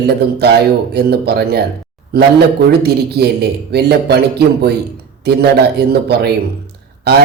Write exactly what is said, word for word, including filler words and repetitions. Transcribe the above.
വല്ലതും തായോ എന്ന് പറഞ്ഞാൽ നല്ല കൊഴുത്തിരിക്കയല്ലേ, വല്ല പണിക്കും പോയി തിന്നട എന്ന് പറയും.